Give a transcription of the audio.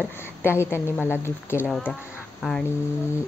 त्याही त्यांनी मला गिफ्ट केल्या होत्या. आणि.